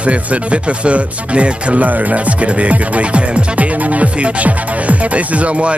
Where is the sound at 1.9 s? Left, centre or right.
Right.